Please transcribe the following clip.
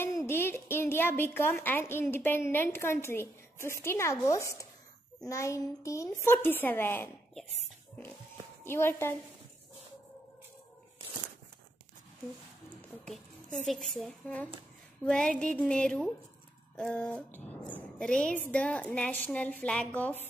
When did India become an independent country? 15 August 1947. Yes. Your turn. Okay. 6. Where did Nehru raise the national flag of